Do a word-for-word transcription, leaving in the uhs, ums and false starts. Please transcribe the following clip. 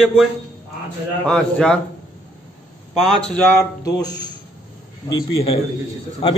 कोई पाँच हजार पाँच हजार दो बीपी है। अभी।